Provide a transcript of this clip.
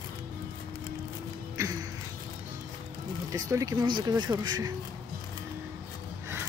Вот и столики можно заказать хорошие.